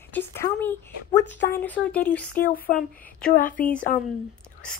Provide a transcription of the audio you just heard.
Just tell me, which dinosaur did you steal from Giraffy's,